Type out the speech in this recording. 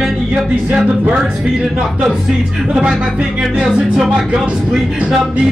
Many of these other birds feeding off those seeds. But I bite my fingernails until my gums bleed. Numb.